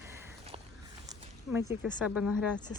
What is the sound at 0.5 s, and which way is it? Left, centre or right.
Walk, right.